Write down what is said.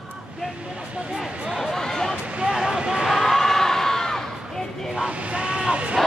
全部出したぜ。やってやろうぜ。いきますか。